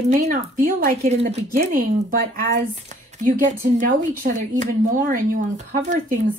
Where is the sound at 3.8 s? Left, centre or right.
Right.